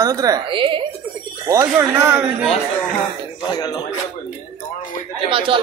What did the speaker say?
रे बॉल सोडना. चल.